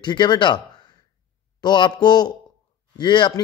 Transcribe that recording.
ठीक है बेटा, तो आपको ये अपनी।